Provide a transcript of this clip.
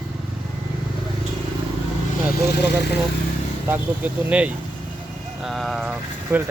হ্যাঁ, কোনো প্রকার কোনো দাগ দুগ কিন্তু নেই। ফুয়েল।